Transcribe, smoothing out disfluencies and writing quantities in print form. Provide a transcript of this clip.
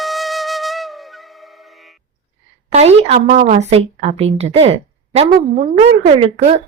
தை அமாவாசை அப்படின்றது நம்ம முன்னோர்களுக்கு